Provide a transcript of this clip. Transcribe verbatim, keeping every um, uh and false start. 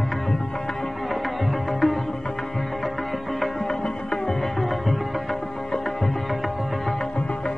(no speech)